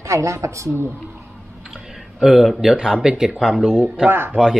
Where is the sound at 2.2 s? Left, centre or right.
Centre.